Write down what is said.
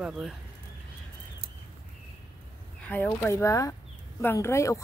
बाबो हायाव गायबा बांद्राय अखा।